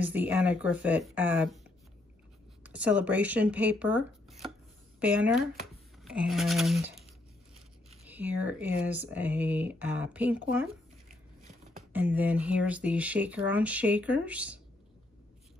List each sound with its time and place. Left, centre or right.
0.0 s speech: centre
2.6 s speech: centre
8.1 s speech: centre
11.9 s speech: centre